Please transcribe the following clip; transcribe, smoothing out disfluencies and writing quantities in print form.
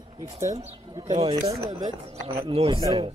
Extend? You can No, extend a bit? No extend.